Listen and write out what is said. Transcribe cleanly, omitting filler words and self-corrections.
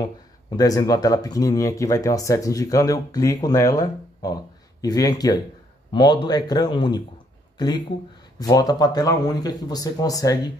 Um desenho de uma tela pequenininha aqui, vai ter uma seta indicando, eu clico nela, ó, e vem aqui, ó, modo ecrã único. Clico, volta para a tela única que você consegue.